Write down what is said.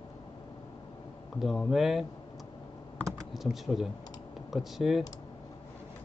그 다음에 1.7 버전 똑같이.